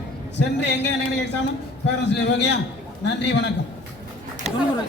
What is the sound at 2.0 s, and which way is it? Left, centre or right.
A man's voice, left.